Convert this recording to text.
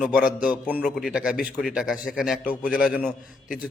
বরাদ্দ 15 কোটি টাকা, 20 কোটি টাকা, সেখানে একটা উপজেলার জন্য 300।